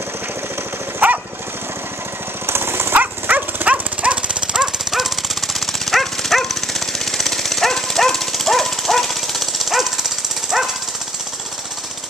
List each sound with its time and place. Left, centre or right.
0.9 s lawn mower: right
2.4 s dog: right
3.0 s dog: right; by 4.6 s centre
4.9 s jackhammer: centre